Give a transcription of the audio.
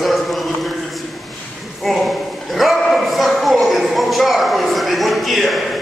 Зараз може бути 37. О, і раптом заходить з вовчаркою собі в отдел.